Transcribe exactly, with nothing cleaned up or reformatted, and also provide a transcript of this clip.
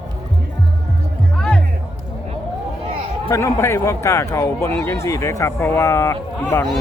พนมไพรบ่กล้าเข้าเบิ่งจังซี่เลยครับ เพราะว่าบัง